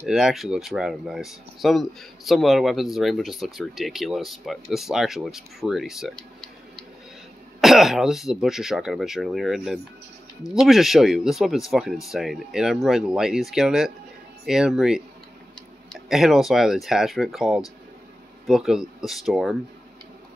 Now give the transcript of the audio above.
It actually looks rather nice. Some other weapons, the rainbow just looks ridiculous, but this actually looks pretty sick. Now, this is a butcher shotgun I mentioned earlier, and then let me just show you. This weapon's fucking insane, and I'm running the lightning skin on it, and also I have an attachment called Book of the Storm.